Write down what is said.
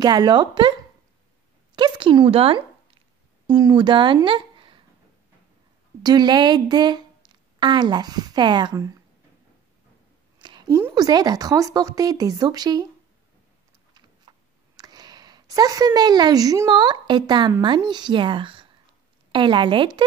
Galope. Qu'est-ce qu'il nous donne? Il nous donne de l'aide à la ferme. Il nous aide à transporter des objets. Sa femelle, la jument, est un mammifère. Elle allaite.